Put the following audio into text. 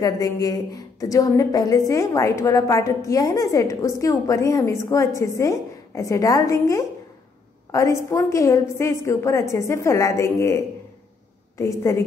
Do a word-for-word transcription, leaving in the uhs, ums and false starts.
कर देंगे। तो जो हमने पहले से वाइट वाला पार्ट किया है ना सेट, उसके ऊपर ही हम इसको अच्छे से ऐसे डाल देंगे और स्पून के हेल्प से इसके ऊपर अच्छे से फैला देंगे। तो इस तरीके।